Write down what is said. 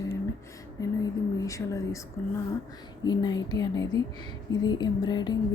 నేను ఇది మీషోలో తీసుకున్న ఈ నైటీ అనేది. ఇది ఎంబ్రాయిడింగ్.